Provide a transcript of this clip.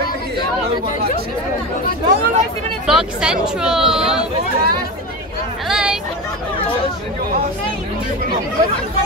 Vlog Central. Hello.